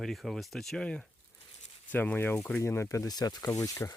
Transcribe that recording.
Горіха вистачає. Ця моя Україна 50 в кавичках.